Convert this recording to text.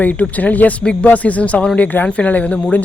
YouTube channel. Yes, Bigg Boss season 7உடைய grand finale வந்து முடிஞ்ச.